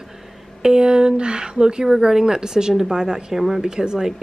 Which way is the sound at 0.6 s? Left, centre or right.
Centre.